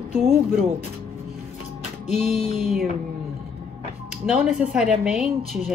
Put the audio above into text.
Outubro. E não necessariamente,